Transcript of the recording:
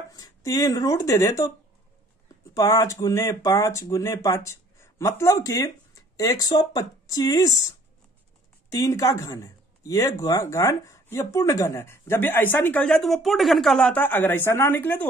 3 root दे दे तो 5 गुने 5 गुने 5, मतलब कि 125 3 का घन है। ये घन, ये पूर्ण घन है। जब ये ऐसा निकल जाए तो वो पूर्ण घन कहलाता है, अगर ऐसा ना निकले तो।